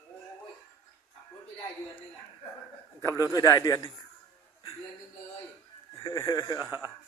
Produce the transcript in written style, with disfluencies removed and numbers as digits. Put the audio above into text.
โอ้ย ขับรถไม่ได้เดือนนึงอ่ะ ขับรถไม่ได้เดือนหนึ่ง เดือนนึงเลย